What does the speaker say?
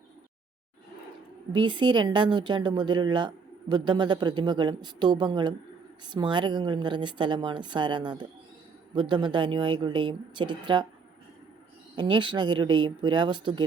BC 2-ാം നൂറ്റാണ്ട് മുതലുള്ള ബുദ്ധമത പ്രതിമകളും സ്തൂപങ്ങളും സ്മാരകങ്ങളും നിറഞ്ഞ സ്ഥലമാണ് സാരനാഥ്. ബുദ്ധമത അനുയായികളുടെയും ചരിത്ര അന്വേഷകരുടെയും പുരാവസ്തു.